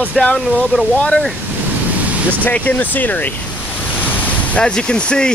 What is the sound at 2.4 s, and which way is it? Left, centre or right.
Speech, left.